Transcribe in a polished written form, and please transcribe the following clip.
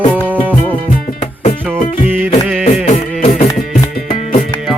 সখী রে।